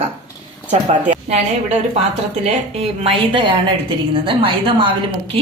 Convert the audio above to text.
ചപ്പാത്തി ഞാൻ ഇവിടെ ഒരു പാത്രത്തിൽ ഈ മൈദയാണ് എടുത്തിരിക്കുന്നത്. മൈദ മാവിൽ മുക്കി.